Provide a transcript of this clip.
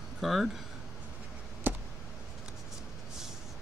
card.